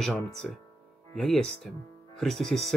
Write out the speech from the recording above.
Koleżance. Ja jestem. Chrystus jest.